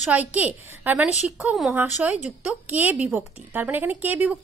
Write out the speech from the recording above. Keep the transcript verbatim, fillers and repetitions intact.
কে, আর মানে শিক্ষক মহাশয় যুক্ত কে বিভক্তি, তার মানে এখানে কে বিভক্তি।